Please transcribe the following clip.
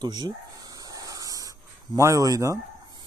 Уже may oyidan.